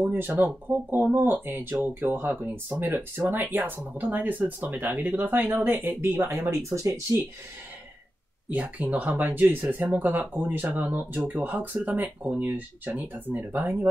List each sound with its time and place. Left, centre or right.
0.0 s speech: right
8.5 s speech: right